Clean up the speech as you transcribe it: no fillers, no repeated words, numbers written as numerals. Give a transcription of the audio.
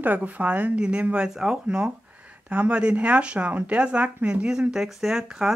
Runtergefallen, die nehmen wir jetzt auch noch. Da haben wir den Herrscher und der sagt mir in diesem Deck sehr krass,